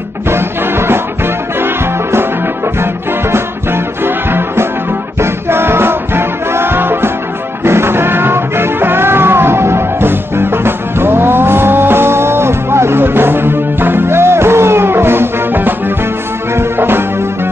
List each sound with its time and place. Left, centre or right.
0.3 s music: right
2.8 s music: right